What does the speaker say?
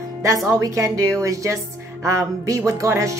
That's all we can do is just be what God has